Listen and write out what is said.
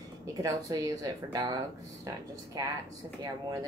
You could also use it for dogs, not just cats, if you have more than